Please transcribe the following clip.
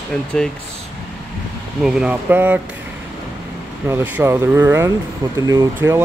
Intakes. Moving out back. Another shot of the rear end with the new tail.